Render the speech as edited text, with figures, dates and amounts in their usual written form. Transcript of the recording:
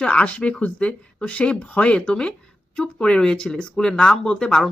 আসবে খুঁজতে, তো সেই ভয়ে তুমি চুপ করে রয়েছিলে, স্কুলের নাম বলতে বারণ।